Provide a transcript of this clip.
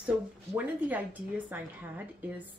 So one of the ideas I had is